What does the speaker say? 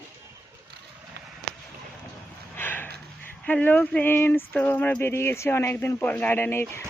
Hello friends, তো আমরা বেরিয়ে গেছি অনেকদিন পর গার্ডেনে।